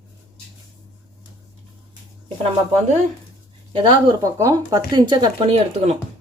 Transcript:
இப்போ நம்ம இப்போ வந்து ஏதாவது ஒரு பக்கம் 10 இன்ச்சை கட் பண்ணி எடுத்துக்கணும்.